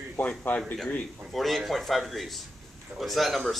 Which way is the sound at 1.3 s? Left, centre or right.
Centre.